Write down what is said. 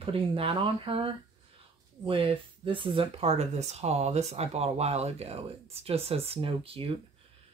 Putting that on her with, this isn't part of this haul. This I bought a while ago. It just says Snowcute.